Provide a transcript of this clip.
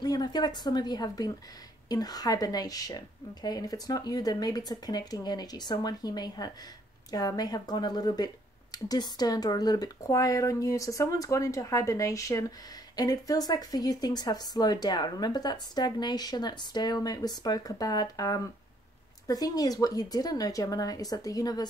And I feel like some of you have been in hibernation, okay? And if it's not you, then maybe it's a connecting energy. Someone he may have gone a little bit distant or a little bit quiet on you. So someone's gone into hibernation, and it feels like for you things have slowed down. Remember that stagnation, that stalemate we spoke about? The thing is, what you didn't know, Gemini, is that the universe